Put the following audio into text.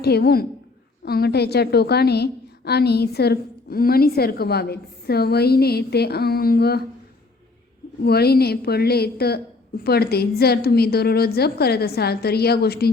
ठेवून अंगठ्याच्या टोकाने आणि मणी सरकवावेत. सवयीने ते अंग वळीने पडले तर पडते. जर तुम्ही दररोज जप करत असाल तर या गोष्टी.